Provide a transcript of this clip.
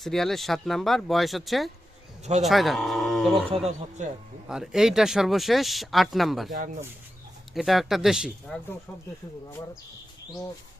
সিরিয়ালের 7 নাম্বার, বয়স হচ্ছে 6 দাঁত। 6 দাঁত। কেবল 6 দাঁত হচ্ছে আর কি। আর এইটা সর্বশেষ 8 নাম্বার। এটা 8 নম্বর। এটা একটা দেশি। একদম সব দেশি গরু, আবার কোনো।